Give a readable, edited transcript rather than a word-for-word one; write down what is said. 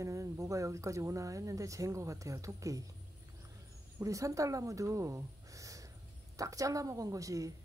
뭐가 여기까지 오나 했는데 잰 것 같아요. 토끼. 우리 산딸나무도 딱 잘라 먹은 것이.